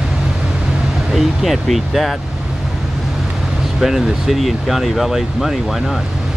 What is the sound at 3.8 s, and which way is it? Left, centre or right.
Speech, centre.